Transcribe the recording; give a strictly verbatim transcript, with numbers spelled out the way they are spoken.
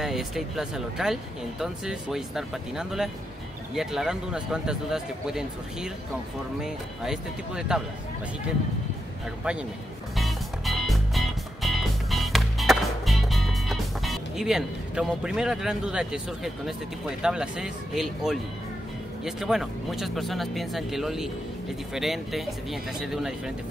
Skate plaza local, entonces voy a estar patinándola y aclarando unas cuantas dudas que pueden surgir conforme a este tipo de tablas. Así que acompáñenme. Y bien, como primera gran duda que surge con este tipo de tablas es el ollie. Y es que bueno, muchas personas piensan que el ollie es diferente, se tiene que hacer de una diferente